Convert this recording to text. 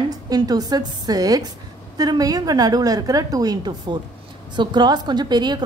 Into 6 6, திரும்பியும் இங்கே நடுவில் இருக்கிற 2 into 4. So cross கொஞ்சம் பெரிய.